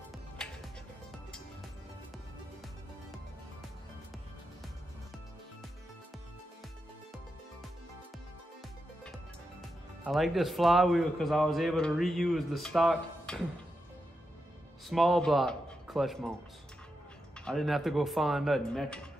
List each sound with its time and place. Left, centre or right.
9.6 s speech: centre
14.9 s speech: centre
17.5 s speech: centre